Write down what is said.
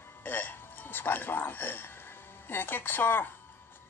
É. Uns 4 anos. É. E o que que o senhor